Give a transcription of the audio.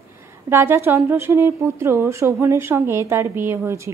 রাজা চন্দ্রসেনের পুত্র শোভনের সঙ্গে তার বিয়ে হয়েছিল।